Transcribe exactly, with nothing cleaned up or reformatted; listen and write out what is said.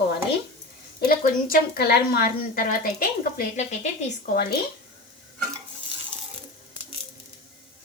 ఇలా కొంచెం కలర్ మారిన తర్వాత అయితే ఇంకా ప్లేట్లోకి అయితే తీసుకోవాలి.